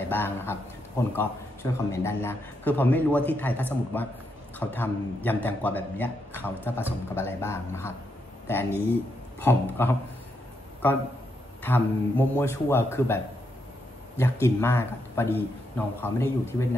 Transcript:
บ้างนะครับทุกคนก็ช่วยคอมเมนต์ด้านล่างคือผมไม่รู้ว่าที่ไทยถ้าสมมติว่าเขาทำยำแตงกวาแบบนี้เขาจะผสมกับอะไรบ้างนะครับแต่อันนี้ผม ก็ทำมั่วๆชั่วคือแบบ อยากกินมากพอดีน้องเขาไม่ได้อยู่ที่เวียดนาม